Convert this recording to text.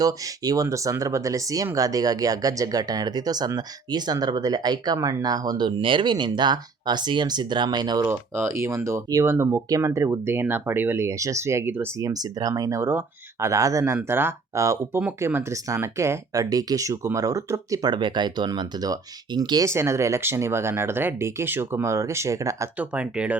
ಈ ಒಂದು ಸಂದರ್ಭದಲ್ಲಿ ಸಿಎಂ ಗಾದಿಗಾಗಿ ಹಗ್ಗಜಗ್ಗಾಟ ನಡೆದಿತ್ತು. ಈ ಸಂದರ್ಭದಲ್ಲಿ ಹೈಕಮಾಂಡ್ನ ಒಂದು ನೆರವಿನಿಂದ ಸಿಎಂ ಸಿದ್ದರಾಮಯ್ಯನವರು ಈ ಒಂದು ಮುಖ್ಯಮಂತ್ರಿ ಹುದ್ದೆಯನ್ನು ಪಡೆಯುವಲ್ಲಿ ಯಶಸ್ವಿಯಾಗಿದ್ದರು ಸಿಎಂ ಸಿದ್ದರಾಮಯ್ಯನವರು. ಅದಾದ ನಂತರ ಉಪಮುಖ್ಯಮಂತ್ರಿ ಸ್ಥಾನಕ್ಕೆ ಡಿ.ಕೆ. ಶಿವಕುಮಾರ್ ಅವರು ತೃಪ್ತಿ ಪಡಬೇಕಾಯಿತು ಅನ್ನುವಂಥದ್ದು. ಇನ್ ಕೇಸ್ ಏನಾದರೂ ಎಲೆಕ್ಷನ್ ಇವಾಗ ನಡೆದ್ರೆ ಡಿ.ಕೆ. ಶಿವಕುಮಾರ್ ಅವರಿಗೆ 10.7.